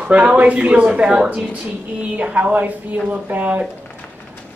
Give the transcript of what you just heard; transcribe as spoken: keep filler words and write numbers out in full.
How I Credit with you is feel about important. D T E, how I feel about.